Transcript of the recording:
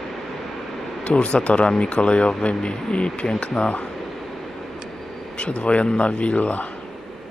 Tuż za torami kolejowymi i piękna przedwojenna willa.